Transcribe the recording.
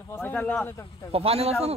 পানি।